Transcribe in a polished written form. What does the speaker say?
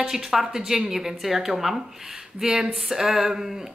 Czwarty dzień mniej więcej, jak ją mam, więc.